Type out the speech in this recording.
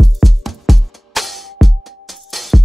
(no speech)